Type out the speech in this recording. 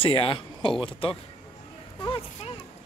Szia! Hol voltatok? Ott fel.